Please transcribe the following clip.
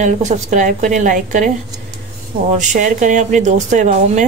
Channel को subscribe करें, like करें और शेयर करें अपने दोस्तों अहबाबों में।